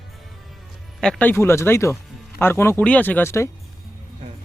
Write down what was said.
একটাই ফুল আছে তাই তো? আর কোনো কুড়ি আছে গাছটায়? হ্যাঁ।